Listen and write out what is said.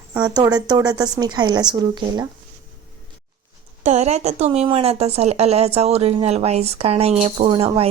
तोडत तोडतच मी खायला सुरू केलं. तर आता तुम्ही म्हणत असाल, अलायाचा ओरिजिनल वाईज का नाही आहे, पूर्ण.